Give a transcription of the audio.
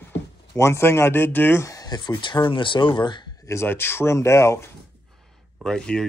One thing I did do, if we turn this over, is I trimmed out right here.